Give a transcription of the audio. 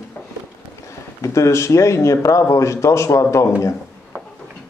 Gdyż jej nieprawość doszła do mnie.